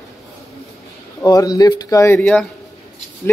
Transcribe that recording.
और लिफ्ट का एरिया।